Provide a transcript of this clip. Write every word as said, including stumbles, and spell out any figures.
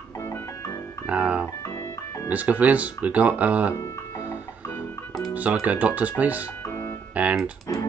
Now, let's go for this. We got uh, so like a doctor's place, and.